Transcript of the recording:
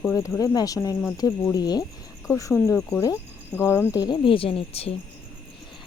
করে ধরে বেসনের মধ্যে বুড়িয়ে খুব সুন্দর করে গরম তেলে ভেজে নিচ্ছি।